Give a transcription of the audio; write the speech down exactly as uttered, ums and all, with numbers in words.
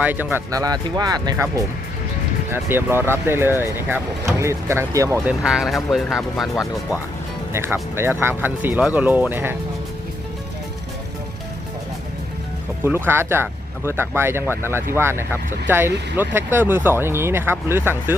ไปจังหวัดนราธิวาสนะครับผม นะเตรียมรอรับได้เลยนะครับผมกำลังรีบกำลังเตรียมออกเดินทางนะครับเดินทางประมาณวันกว่าๆนะครับระยะทาง พันสี่ร้อย กว่าโลนะฮะ ขอบคุณลูกค้าจากอำเภอตากใบจังหวัดนราธิวาสนะครับ สนใจรถแทรกเตอร์มือสองอย่างนี้นะครับ หรือสั่งซื้อ